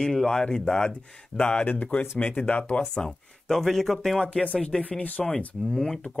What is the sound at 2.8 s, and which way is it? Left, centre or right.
Speech, left.